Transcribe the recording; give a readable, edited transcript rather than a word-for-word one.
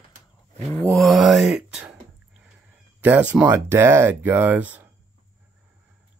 What? That's my dad, guys.